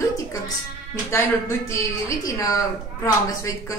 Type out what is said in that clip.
Nutikaks, mitte ainult nutividina raames, vaid ka.